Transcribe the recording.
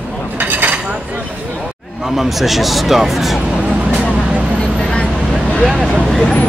My mum says she's stuffed.